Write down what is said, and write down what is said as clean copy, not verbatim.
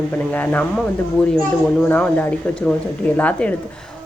பண்ணுங்கள். நம்ம வந்து பூரி வந்து ஒன்று ஒன்றா வந்து அடுக்கி வச்சுருவோம்னு சொல்லிட்டு எல்லாத்தையும் எடுத்து.